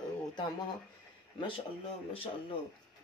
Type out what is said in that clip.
وطعمها ما شاء الله ما شاء الله.